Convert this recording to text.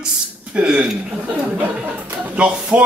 Glückspillen. Doch vor